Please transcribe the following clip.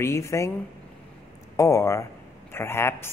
Breathing, or perhaps.